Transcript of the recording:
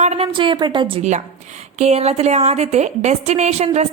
ഉദ്ഘാടനം ചെയ്യപ്പെട്ട ജില്ല. കേരളത്തിലെ ആദ്യത്തെ ഡെസ്റ്റിനേഷൻ.